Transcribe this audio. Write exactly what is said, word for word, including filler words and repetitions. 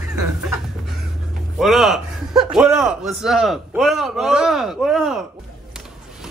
What up? What up? What's up? What up, bro? What up? What up?